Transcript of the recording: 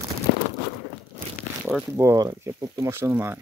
Bora que bora. Daqui a pouco tô mostrando mais.